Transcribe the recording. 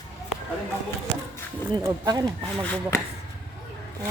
Alin bang bubuksan? Yung loob. Akin na, ako magbubukas.